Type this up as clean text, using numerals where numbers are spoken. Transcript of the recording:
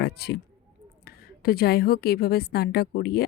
করাচ্ছি। তো যাই হোক, এইভাবে স্নানটা করিয়ে।